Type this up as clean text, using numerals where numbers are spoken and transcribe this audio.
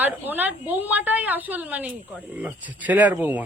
আর ওনার বৌমাটাই আসল মানে করে। আচ্ছা, ছেলে আর বৌমা।